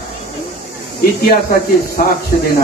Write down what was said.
इतिहासाची साक्ष देणार.